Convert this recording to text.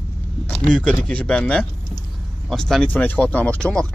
Működik is benne. Aztán itt van egy hatalmas csomag.